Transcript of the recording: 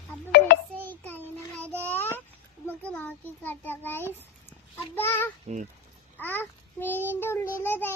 അപ്പൊ മിസ് കഴിയണ വരെ നമുക്ക് നോക്കിക്കോട്ടെ ഗൈസ്. അപ്പൊ ആ മീനിന്റെ ഉള്ളില്.